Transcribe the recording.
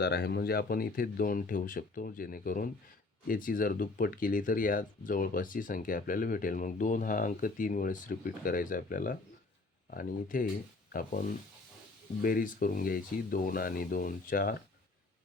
आहे, म्हणजे आपण इथे 2 ठेवू शकतो, जेणेकरून याची जर दुप्पट केली तर या जवळपासची संख्या आपल्याला भेटेल. मग 2 हा अंक 3 वेळेस रिपीट करायचा आहे आपल्याला आणि इथे आपण बेरीज करून घ्यायची. 2 आणि 2 4.